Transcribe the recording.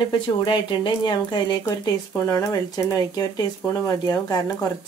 ഇപ്പോൾ ചൂടായിട്ടുണ്ട്. ഇനി നമുക്ക് അതിലേക്ക് ഒരു ടീസ്പൂണോളം വെളിച്ചെണ്ണ ഒഴിക്കുക. ഒരു ടീസ്പൂൺ മതിയാവും, കാരണം കുറച്ച്